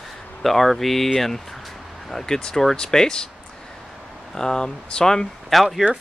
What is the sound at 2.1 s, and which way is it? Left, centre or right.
Speech, centre.